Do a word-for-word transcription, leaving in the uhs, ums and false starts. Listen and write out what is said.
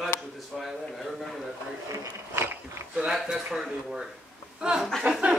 With this violin, I remember that very clearly. So that, that's part of the award.